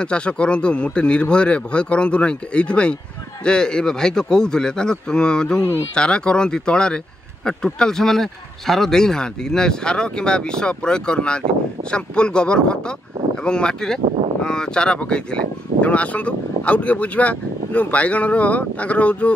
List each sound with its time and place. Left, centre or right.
0.0 s speech: centre